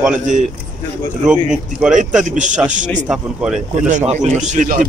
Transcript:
বলে যে রোগ মুক্তি করে ইত্যাদি বিশ্বাস স্থাপন করে। এটা সম্পূর্ণ শিরকি।